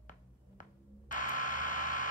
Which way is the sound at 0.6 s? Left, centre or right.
Left.